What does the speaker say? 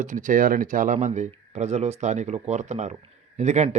చేయాలని చాలామంది ప్రజలు, స్థానికులు కోరుతున్నారు. ఎందుకంటే.